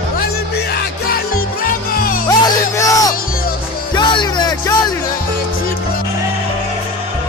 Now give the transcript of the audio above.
Άλλη μία, κι άλλη, μπράβο! Άλλη μία! Κι άλλη ρε, κι άλλη ρε!